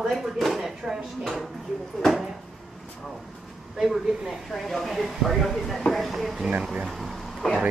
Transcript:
They were getting that trash can. Did you include that? Oh. They were getting that trash can. Are y'all getting that trash can? Tingnan ko yan.